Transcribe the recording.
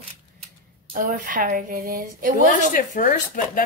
overpowered it is. We launched it first, but that